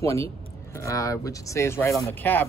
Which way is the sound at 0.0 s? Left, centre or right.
Centre.